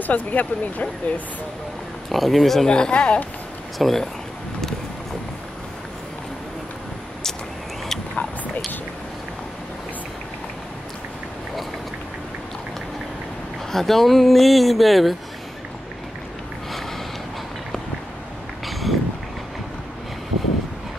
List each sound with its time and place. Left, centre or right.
0.0 s speech: left
2.0 s speech: centre
2.7 s speech: left
3.7 s speech: centre
13.7 s speech: centre
18.7 s a sound: centre